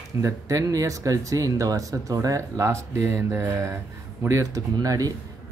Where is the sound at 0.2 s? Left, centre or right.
Right.